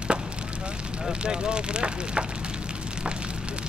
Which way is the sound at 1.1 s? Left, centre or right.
Right.